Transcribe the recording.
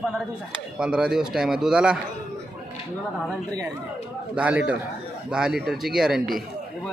15 दिवस. 15 दिवस टाईम आहे. दुधाला? 10 लिटर गॅरंटी. 10 litre, 10 लिटरची गॅरंटी.